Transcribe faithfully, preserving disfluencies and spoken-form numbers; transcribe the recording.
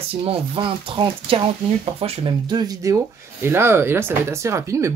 Facilement vingt, trente, quarante minutes. Parfois, je fais même deux vidéos. Et là, et là, ça va être assez rapide, mais bon.